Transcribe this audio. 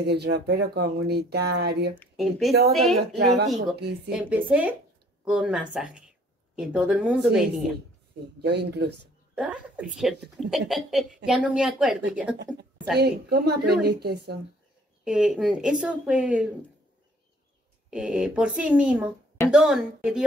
Del ropero comunitario. Empecé, todos los trabajos que hiciste. Empecé con masaje, que todo el mundo venía. Sí, yo incluso. Ah, cierto. Ya no me acuerdo ya. ¿Cómo aprendiste eso? Eso fue por sí mismo. Un don que Dios.